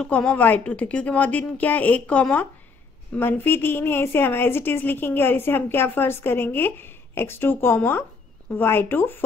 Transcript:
Y2। तो क्योंकि मोअद्दिन क्या है 1, -3 है, इसे हम as it is लिखेंगे और इसे हम क्या फ़र्ज़ करेंगे x2, y2।